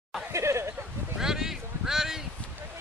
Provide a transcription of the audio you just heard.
Ready? Ready?